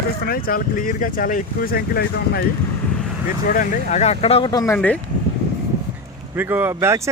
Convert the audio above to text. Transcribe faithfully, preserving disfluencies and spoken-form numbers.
కనిపిస్తున్నాయి చాలా క్లియర్గా, చాలా ఎక్కువ సంఖ్యలో అయితే ఉన్నాయి. మీరు చూడండి, అగా అక్కడ ఒకటి ఉందండి మీకు బ్యాక్ సైడ్.